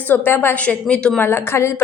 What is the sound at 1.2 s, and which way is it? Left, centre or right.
Speech, left.